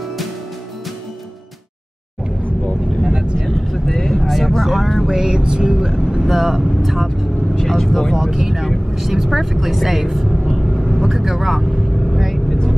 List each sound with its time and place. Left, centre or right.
3.1 s vehicle: right
3.3 s vehicle: centre
5.1 s vehicle: centre
7.5 s speech: centre
8.1 s speech: centre
10.4 s vehicle: centre